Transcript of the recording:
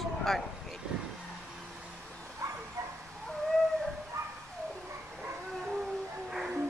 Arcade.